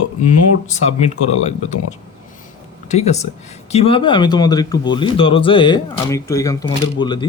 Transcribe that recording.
Note submit করা লাগবে তোমার, ঠিক আছে? কিভাবে আমি তোমাদের একটু বলি। ধরো যে আমি একটু এখান তোমাদের বলে দিই।